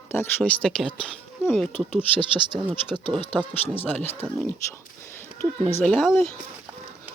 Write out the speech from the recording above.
Так що ось таке то. Ну і тут ще частиночка то також не залята, ну нічого. Тут ми заляли.